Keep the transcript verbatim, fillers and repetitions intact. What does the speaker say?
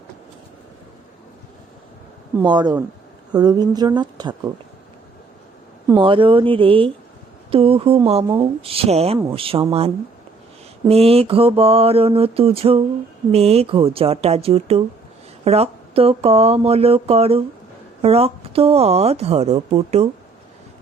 মরণ, রবীন্দ্রনাথ ঠাকুর। মরণ রে তুহু মম শ্যাম সমান, মেঘ বরণ তুঝ মেঘ জটা জুটো, রক্ত কমল কর রক্ত অধর পুট।